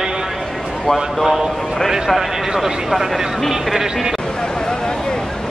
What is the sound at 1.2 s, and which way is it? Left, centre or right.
Speech, centre.